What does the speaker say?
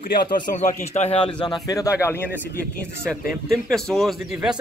O Criatório São Joaquim está realizando a Feira da Galinha nesse dia 15 de setembro. Tem pessoas de diversas